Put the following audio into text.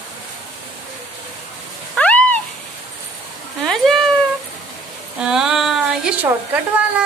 हाँ, ये शॉर्टकट वाला।